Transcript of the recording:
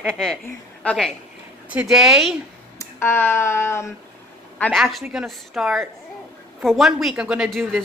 Okay, today, I'm actually going to start, for 1 week, I'm going to do this.